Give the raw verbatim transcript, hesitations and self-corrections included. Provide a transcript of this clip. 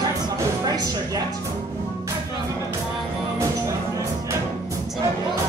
Up the spaceship yet?